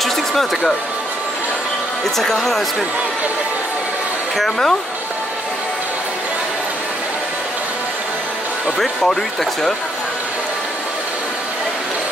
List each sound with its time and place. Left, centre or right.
0.0 s a sound: centre
2.1 s speech: centre
4.4 s speech: centre
8.7 s speech: centre